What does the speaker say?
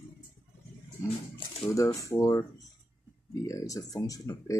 So therefore, bi is a function of A.